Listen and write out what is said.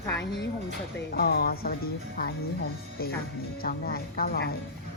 ผาฮีโฮมสเตย์ อ๋อ สวัสดีผาฮีโฮมสเตย์ ค่ะ นี่จองได้900